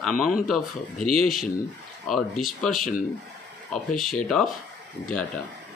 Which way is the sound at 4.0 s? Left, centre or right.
Centre.